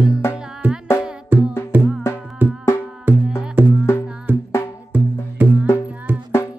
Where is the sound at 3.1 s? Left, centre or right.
Right.